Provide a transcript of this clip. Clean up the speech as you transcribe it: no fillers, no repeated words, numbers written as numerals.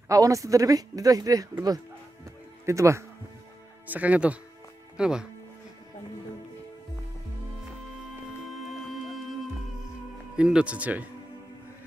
Ah, una sa diri dito, dito, dito ba? Dito ba? Saka nga to. Ano ba? Pindot sa siya eh.